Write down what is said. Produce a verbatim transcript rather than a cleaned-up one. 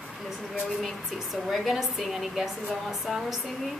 This is where we make tea. So we're gonna sing. Any guesses on what song we're singing?